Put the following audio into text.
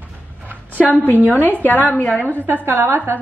Champiñones, que ahora miraremos estas calabazas.